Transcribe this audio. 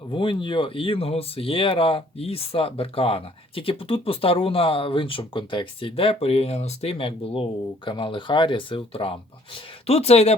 Вуньо, Інгус, Єра, Іса, Беркана. Тільки тут пуста руна в іншому контексті йде, порівняно з тим, як було у Камали Харріс і у Трампа. Тут це йде.